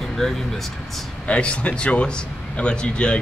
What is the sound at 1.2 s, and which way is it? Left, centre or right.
A man's voice, left.